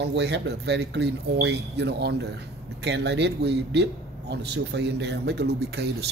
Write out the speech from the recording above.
Always have the very clean oil, you know, on the can like this. We dip on the surface in there, make a lubricate the.